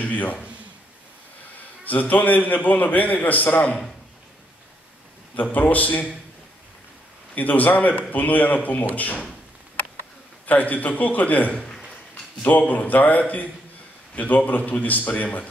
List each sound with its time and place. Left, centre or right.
0.0 s a man's voice: left
1.9 s a man's voice: left
5.3 s a man's voice: left
7.3 s a man's voice: left
10.4 s a man's voice: left